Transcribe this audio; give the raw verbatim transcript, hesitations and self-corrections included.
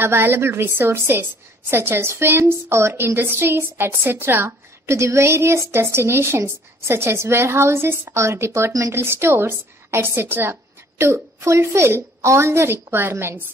Available resources such as firms or industries, et cetera to the various destinations such as warehouses or departmental stores, et cetera to fulfill all the requirements.